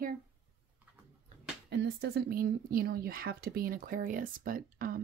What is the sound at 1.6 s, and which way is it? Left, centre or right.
Speech, right.